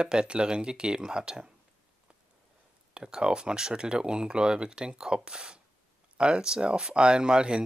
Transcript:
Bettlerin gegeben hatte. Der Kaufmann schüttelte ungläubig den Kopf, als er auf einmal hin.